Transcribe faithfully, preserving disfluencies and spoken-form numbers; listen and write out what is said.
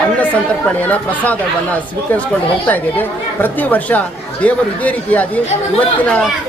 ಅನ್ನ ಸಂತರ್ಪಣೆಯನ್ನು, ಪ್ರಸಾದವನ್ನು ಸ್ವೀಕರಿಸಿಕೊಂಡು ಹೋಗ್ತಾ ಇದ್ದೇವೆ. ಪ್ರತಿ ವರ್ಷ ದೇವರು ಇದೇ ರೀತಿಯಾಗಿ ಇವತ್ತಿನ.